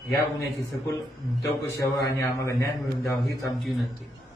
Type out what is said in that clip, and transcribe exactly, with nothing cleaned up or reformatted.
या गुन्ह्याची सखोल चौकशी व्हावी आणि आम्हाला न्याय मिळवून द्यावा, हीच आमची विनंती.